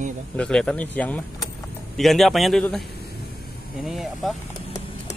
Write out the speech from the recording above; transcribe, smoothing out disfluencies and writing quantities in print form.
Nggak kelihatan nih siang mah. Diganti apanya tuh itu teh? Ini apa?